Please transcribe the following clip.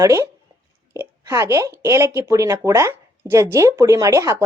ನೋಡಿ, ಹಾಗೆ ಏಲಕ್ಕಿ ಪುಡಿನ ಕೂಡ ಜಜ್ಜಿ ಪುಡಿ ಮಾಡಿ ಹಾಕೋ.